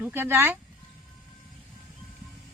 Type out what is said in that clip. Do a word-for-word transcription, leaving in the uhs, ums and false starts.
ঢুকে যায়।